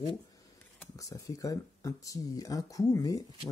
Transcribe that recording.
Donc ça fait quand même un coût, mais